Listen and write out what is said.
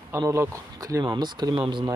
Analog klimamız. Klimamızın